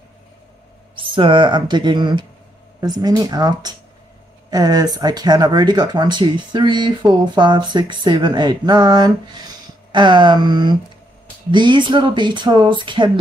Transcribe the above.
So I'm digging as many out as I can. I've already got 1, 2, 3, 4, 5, 6, 7, 8, 9. These little beetles can